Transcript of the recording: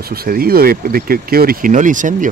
Sucedido, de qué originó el incendio.